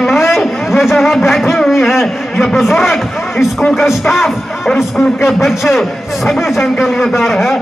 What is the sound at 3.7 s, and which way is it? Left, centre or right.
A man's voice, centre.